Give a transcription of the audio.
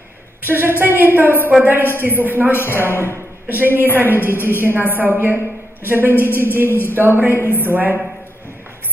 Przyrzeczenie to składaliście z ufnością, że nie zawiedziecie się na sobie, że będziecie dzielić dobre i złe.